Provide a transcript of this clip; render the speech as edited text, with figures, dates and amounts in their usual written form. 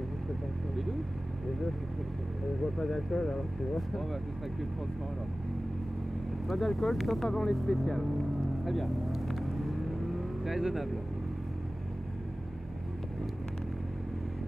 Juste le pansement. Les deux? Les deux. On voit pas d'alcool alors tu vois. Bon bah ce sera que le pansement alors. Pas d'alcool sauf avant les spéciales. Très bien. C'est raisonnable.